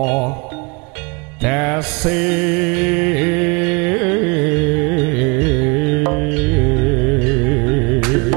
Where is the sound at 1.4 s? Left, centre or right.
Centre.